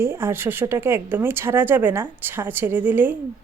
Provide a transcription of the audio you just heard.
আর শস্যটাকে একদমই ছাড়া যাবে না, ছেড়ে দিলেই।